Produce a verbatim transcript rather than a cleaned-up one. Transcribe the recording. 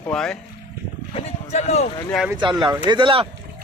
Y. आणि आम्ही चाललो. हे चला.